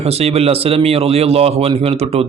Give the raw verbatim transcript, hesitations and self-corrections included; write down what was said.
ഹുസൈബ് അൽ അസ്ലമി റളിയല്ലാഹു അൻഹുവിനെ തൊട്ട്.